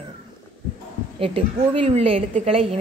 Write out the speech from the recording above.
8. பூவில் உள்ள எழுத்துக்களை.